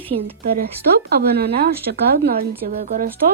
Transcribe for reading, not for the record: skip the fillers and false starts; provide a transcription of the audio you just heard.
Фінт. Переступ або на нього чекають ножниці. Використовують.